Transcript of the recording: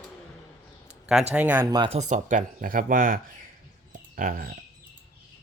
การใช้งานมาทดสอบกันนะครับว่า